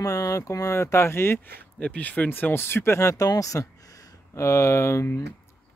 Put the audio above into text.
comme un taré. Et puis je fais une séance super intense.